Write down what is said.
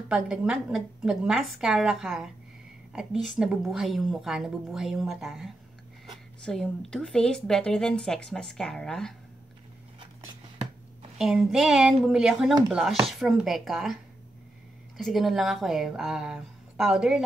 Pag nag-mascara ka, at least nabubuhay yung mukha, nabubuhay yung mata. So, yung Too Faced Better Than Sex Mascara. And then, bumili ako ng blush from Becca. Kasi ganun lang ako eh. Powder.